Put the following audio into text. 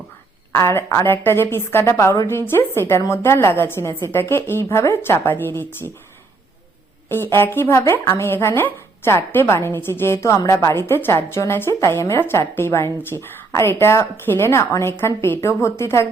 আর আর একটা যে পিস কাটা পাউরুটি নিচ্ছি সেটার মধ্যে আর লাগাচ্ছি না, সেটাকে এইভাবে চাপা দিয়ে দিচ্ছি। এই একইভাবে আমি এখানে চারটে বানিয়ে নিচ্ছি, যেহেতু আমরা বাড়িতে চারজন আছি তাই আমরা চারটেই বানিয়ে নিচ্ছি। আর এটা খেলে না অনেকক্ষণ পেটও ভর্তি থাকবে।